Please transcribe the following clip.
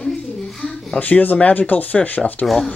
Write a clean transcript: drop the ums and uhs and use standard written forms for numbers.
Well, she is a magical fish, after all.